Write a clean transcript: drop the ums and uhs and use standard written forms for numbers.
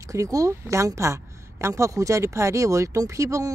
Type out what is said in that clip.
그리고 양파 고자리파리, 월동, 피봉.